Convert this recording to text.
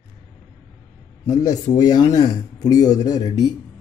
நல்ல சுவையான புளியோதரை ரெடி.